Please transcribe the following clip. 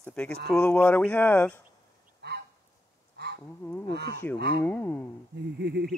It's the biggest pool of water we have. Look at you. Mm.